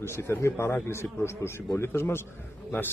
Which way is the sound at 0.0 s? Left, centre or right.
Left.